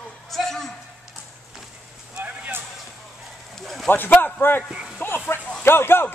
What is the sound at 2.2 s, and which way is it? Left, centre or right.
Vehicle, right.